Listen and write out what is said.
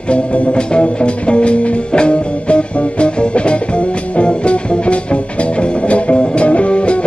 (no speech)